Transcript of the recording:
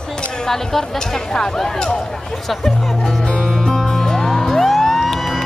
C'ha le corde acciaccate, ho detto. Acciaccate.